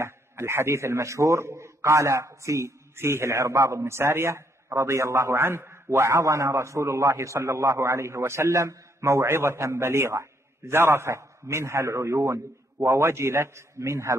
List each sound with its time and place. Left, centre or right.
0.0 s a man's voice: right